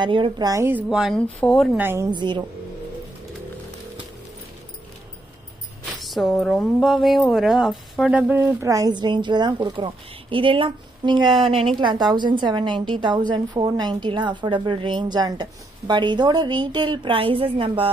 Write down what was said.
சாரியோட price 1490. So ரொம்பவே ஒரு அஃபோர்டபுள் ப்ரைஸ் ரேஞ்சில் தான் கொடுக்குறோம். இதெல்லாம் நீங்கள் நினைக்கலாம் 1790, 1490லாம் அஃபோர்டபுள் ரேஞ்சான்ட்டு. பட் இதோட ரீட்டைல் ப்ரைஸஸ் நம்ம